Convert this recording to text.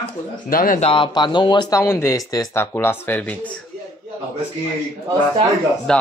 Doamne, dar panoul ăsta unde este ăsta cu Las Fierbiți? Da, vezi că e Las Vegas. Da.